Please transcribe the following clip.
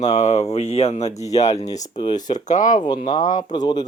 Воєнна діяльність Сірка, вона призводить.